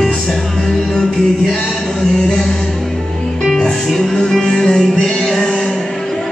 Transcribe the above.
Pensando en lo que ya no era, haciéndome la idea.